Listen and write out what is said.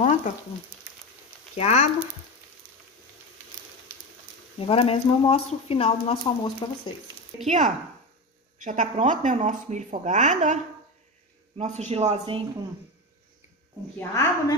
Pronto, ó, com quiabo. E agora mesmo eu mostro o final do nosso almoço pra vocês. Aqui, ó, já tá pronto, né, o nosso milho folgado, ó. Nosso jilózinho com quiabo, né?